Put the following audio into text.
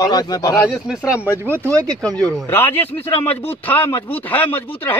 राजेश मिश्रा मजबूत हुए कि कमजोर हुए? राजेश मिश्रा मजबूत था, मजबूत है, मजबूत रहे।